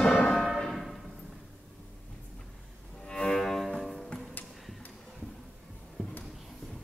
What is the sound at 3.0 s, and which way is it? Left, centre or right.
Music, centre.